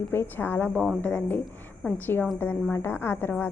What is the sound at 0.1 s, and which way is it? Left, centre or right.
A woman's voice, left.